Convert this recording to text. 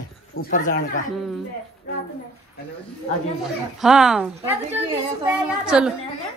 ऊपर जाने का। हाँ चलो।